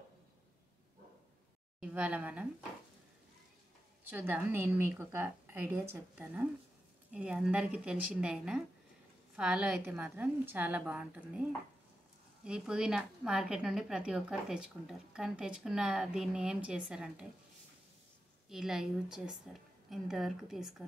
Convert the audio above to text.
ఇవాళ మనం చూద్దాం. నేను మీకు ఒక ఐడియా చెప్తాను. ఇది అందరికీ తెలిసిందే అయినా ఫాలో అయితే మాత్రం చాలా బాగుంటుంది. ఇది పుదీనా మార్కెట్ నుండి ప్రతి ఒక్కరు తెచ్చుకుంటారు. కానీ తెచ్చుకున్న దీన్ని ఏం చేస్తారంటే ఇలా యూజ్ చేస్తారు. ఇంతవరకు తీసుకొని.